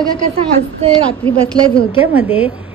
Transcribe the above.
बघा कसं हसतोय, रात्री बसलाय झोक्यामध्ये.